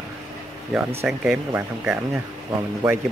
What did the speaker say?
Do ánh sáng kém các bạn thông cảm nha. Và mình quay cho.